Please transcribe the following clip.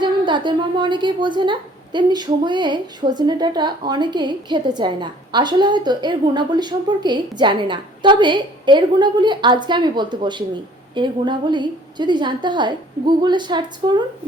যেমন দাঁতের মর্ম অনেকেই বোঝে না, তেমনি সময়ে সজনে ডাঁটা অনেকেই খেতে চায় না। আসলে হয়তো এর গুণাবলী সম্পর্কেই জানে না। তবে এর গুণাবলী আজকে আমি বলতে বসিনি। এর গুণাবলী যদি জানতে হয় গুগলে সার্চ করুন।